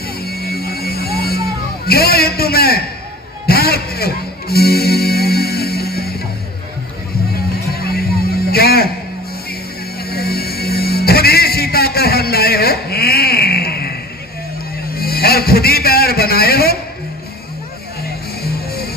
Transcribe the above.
क्यों युद्ध में भागते हो? क्यों खुद ही सीता को हर लाए हो और खुद ही बैर बनाए हो?